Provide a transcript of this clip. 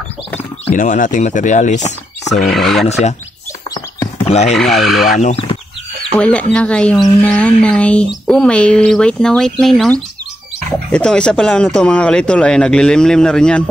Ginawa nating materialis. So ayan na siya. Ang lahi niya ay Luano. Wala na kayong nanay. Oh, may white na white may, no? Itong isa pa lang na to mga kalitol ay naglilimlim na rin yan.